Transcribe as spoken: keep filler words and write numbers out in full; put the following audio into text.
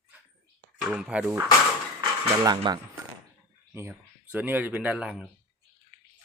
เดี๋ยวผมพาดู ด้านล่างบ้าง นี่ครับ ส่วนนี้ก็จะเป็นด้านล่างครับ